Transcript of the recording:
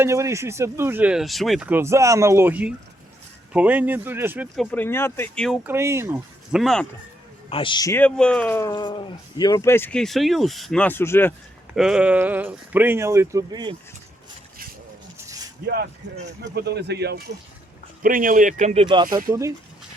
Вирішується дуже швидко за аналогією. Повинні дуже швидко прийняти і Україну в НАТО. А ще в Європейський Союз. Нас вже прийняли туди, як ми подали заявку, прийняли як кандидата туди.